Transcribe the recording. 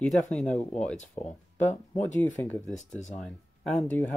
You definitely know what it's for. But what do you think of this design? And do you have